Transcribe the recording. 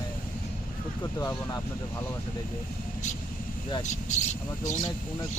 শোধ করতে পারবো না আপনাদের ভালোবাসা দেখে। যাক, আমাকে অনেক অনেক।